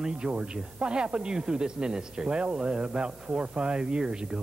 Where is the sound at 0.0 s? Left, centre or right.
Right.